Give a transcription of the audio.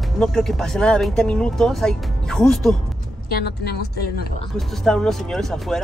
No creo que pase nada, 20 minutos. Ay, y justo. Ya no tenemos tele nueva. Justo estaban unos señores afuera.